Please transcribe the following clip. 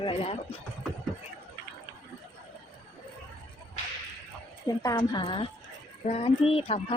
ร่อยแล้ว ยังตามหา ร้านที่ทำผ้า